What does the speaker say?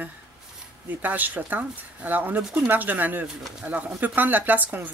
Des pages flottantes. Alors, on a beaucoup de marge de manœuvre, là. Alors, on peut prendre la place qu'on veut.